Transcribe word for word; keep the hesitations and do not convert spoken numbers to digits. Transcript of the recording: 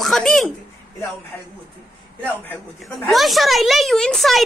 Qabiil. Ilaahu maxaa igu watay? Ilaahu maxaa igu watay? Why should I let you inside?